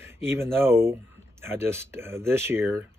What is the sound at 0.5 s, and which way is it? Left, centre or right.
Speech, centre.